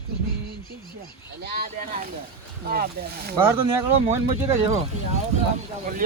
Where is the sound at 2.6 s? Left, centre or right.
Right.